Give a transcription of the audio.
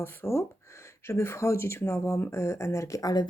Osób, żeby wchodzić w nową energię, ale